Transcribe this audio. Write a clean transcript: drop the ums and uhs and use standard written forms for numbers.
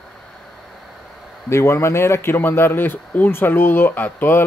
De igual manera, quiero mandarles un saludo a toda